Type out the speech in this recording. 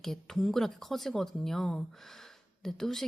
이렇게 동그랗게 커지거든요. 근데 뚜식.